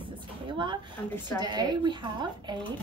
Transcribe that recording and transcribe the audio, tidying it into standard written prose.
This is Kayla. I'm distracted. Today we have a